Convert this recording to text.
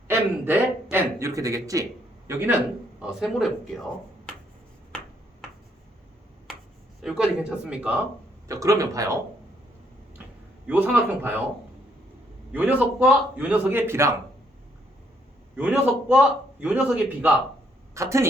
M 대 N 이렇게 되겠지? 여기는 세모로 해볼게요. 자, 여기까지 괜찮습니까? 자, 그러면 봐요. 요 삼각형 봐요. 요 녀석과 요 녀석의 비랑 요 녀석과 요 녀석의 비가 같으니.